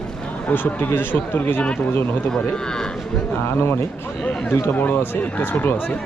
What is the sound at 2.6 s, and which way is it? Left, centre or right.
Speech, centre.